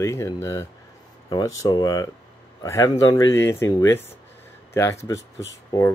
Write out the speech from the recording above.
And so I haven't done really anything with the Octopus before.